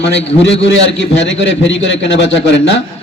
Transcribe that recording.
মানে ঘুরে ঘুরে আর কি ভ্যানে করে ফেরি করে কেনা বেচা করেন না?